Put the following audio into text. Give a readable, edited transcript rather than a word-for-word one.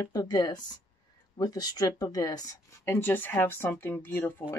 Of this with a strip of this and just have something beautiful.